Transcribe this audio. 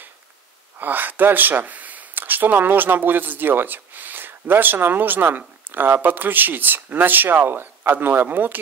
Дальше, что нам нужно будет сделать? Дальше нам нужно подключить начало одной обмотки.